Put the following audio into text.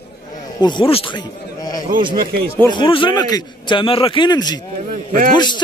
والخروج تقيم. الخروج ما كاينش. والخروج راه ما كاين، الثمن راه كاين مزيد، ما تقولش.